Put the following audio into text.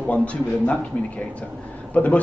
1, 2 within that communicator. But the most